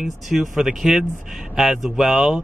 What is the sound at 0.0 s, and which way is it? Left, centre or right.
Speech, centre.